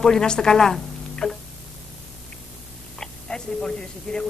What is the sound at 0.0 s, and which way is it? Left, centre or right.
A woman's voice, centre.